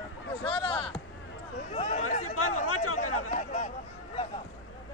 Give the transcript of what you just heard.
بال ور واچو کنه.